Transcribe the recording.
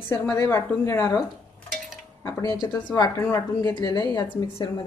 मिक्सरमध्ये वाटून घेणार आहोत. आपण याच्यातच वाटण वाटून घेतलेलं आहे याच मिक्सरमध्ये.